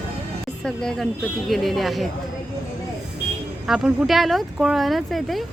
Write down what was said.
सगळे गणपती गेलेले आहेत. आपण कुठे आलो? कोणाच आहे ते?